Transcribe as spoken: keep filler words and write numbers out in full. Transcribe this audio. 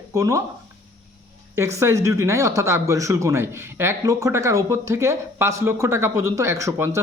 কোনো excise duty নাই, অর্থাৎ আবগারি শুল্ক নাই। এক লক্ষ টাকার ওপর থেকে পাঁচ লক্ষ টাকা পর্যন্ত একশো পঞ্চাশ।